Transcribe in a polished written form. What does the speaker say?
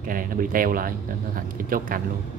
Cây này nó bị teo lại nên nó thành cái chốt cành luôn.